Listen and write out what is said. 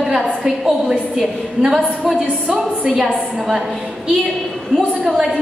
Волгоградской области «На восходе солнца ясного» и музыка Владимира.